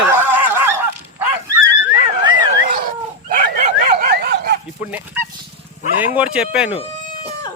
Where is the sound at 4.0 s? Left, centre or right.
Right.